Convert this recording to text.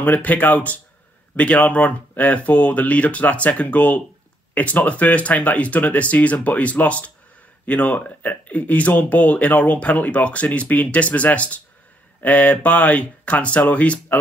I'm going to pick out Miguel Almiron for the lead up to that second goal. It's not the first time that he's done it this season, but he's lost, you know, his own ball in our own penalty box, and he's been dispossessed by Cancelo. He's